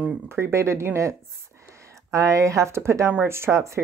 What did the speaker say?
Pre-baited units. I have to put down roach traps here.